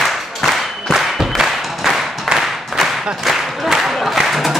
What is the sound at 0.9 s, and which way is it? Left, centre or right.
Music, centre.